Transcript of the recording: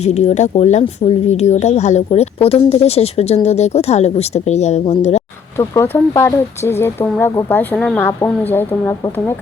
ভিডিওটা করলাম। ফুল ভিডিওটা ভালো করে প্রথম থেকে শেষ পর্যন্ত দেখো, তাহলে বুঝতে পেরে যাবে বন্ধুরা। তো প্রথম পার্ট হচ্ছে যে তোমরা গোপাল সোনার মাপ অনুযায়ী তোমরা প্রথমে